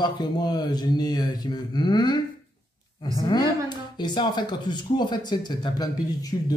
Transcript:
Que moi, j'ai le nez qui me. C'est mieux maintenant. Et ça, en fait, quand tu le secoues, en fait, t'as plein de pellicules.